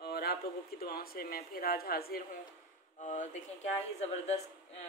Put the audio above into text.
और आप लोगों की दुआओं से मैं फिर आज हाज़िर हूँ। और देखें क्या ही ज़बरदस्त।